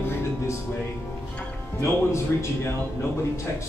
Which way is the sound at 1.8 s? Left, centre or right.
Left.